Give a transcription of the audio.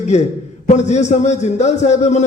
જગ્યાએ. પણ જે સમયે જિંદાલ સાહેબે મને